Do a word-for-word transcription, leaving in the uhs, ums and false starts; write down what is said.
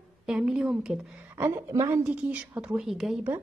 اعمليهم كده. أنا ما عندكيش هتروحي جايبه.